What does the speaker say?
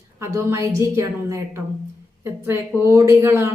അതോ മൈജിക്കാണോ നേട്ടം? എത്ര കോടികളാണ്.